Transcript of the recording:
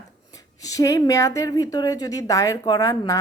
সেই মেয়াদের ভিতরে যদি দায়ের করা না